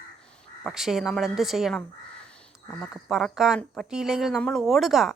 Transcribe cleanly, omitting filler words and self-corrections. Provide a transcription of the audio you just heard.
പക്ഷേ നമ്മൾ എന്ത് ചെയ്യണം? നമുക്ക് പറക്കാൻ പറ്റിയില്ലെങ്കിൽ നമ്മൾ ഓടുക.